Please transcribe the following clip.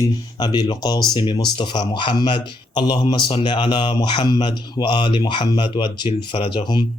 আবিল কাসিম মুস্তাফা মুহাম্মদ। আল্লাহুম্মা সাল্লি আলা মুহাম্মদ ওয়া আলি মুহাম্মদ ওয়াজ্জিল ফারাজাহুম।